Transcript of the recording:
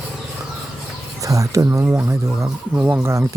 ถ่ายต้นมะม่วงให้ดูครับมะม่วงกำลัง